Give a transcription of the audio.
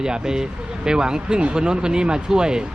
อย่าไปหวังพึ่งคนโน้นคนนี้มาช่วย